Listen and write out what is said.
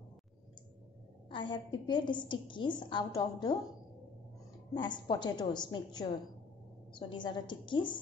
I have prepared these tikkis out of the mashed potatoes mixture. So these are the tikkis.